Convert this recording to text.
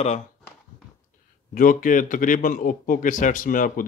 जो कि तकरीबन ओप्पो के सेट्स में आपको।